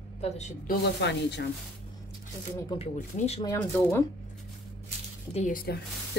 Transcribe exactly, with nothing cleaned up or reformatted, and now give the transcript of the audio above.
Toate și dolofane aici am. Și să mai pun pe ultimii și mai am două de astea.